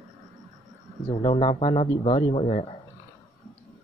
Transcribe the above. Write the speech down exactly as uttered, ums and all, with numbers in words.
Dùng lâu năm quá nó bị vỡ đi mọi người ạ.